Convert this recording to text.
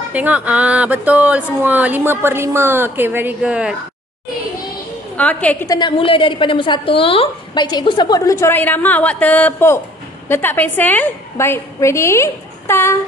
Tengok, ah, betul semua. 5/5. Okay, very good. Okey, kita nak mula daripada nombor 1. Baik, cikgu sebut dulu corak irama, awak tepuk. Letak pensel. Baik, ready? Ta.